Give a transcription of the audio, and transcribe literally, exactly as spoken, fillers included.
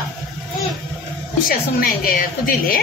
ನಿಮಿಷ ಸುಮ್ಮನೆ ಹಿಂಗೆ ಕುದೀಲಿ.